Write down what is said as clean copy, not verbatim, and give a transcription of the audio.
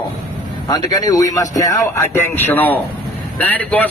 అందుకని we must have attention. దానికోసం.